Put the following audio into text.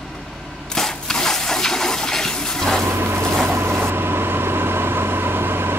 (no speech)